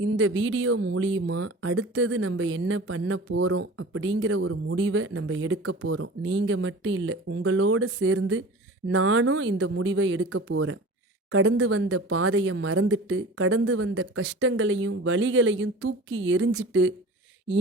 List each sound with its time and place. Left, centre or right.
0.0 s speech: right